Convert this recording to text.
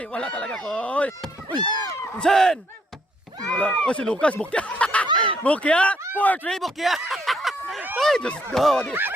Wala talaga, koy. Uy, Vincent! Wala. Oh, si Lucas, Bukya. Bukya! 4-3, Bukya! Ay, Diyos ko.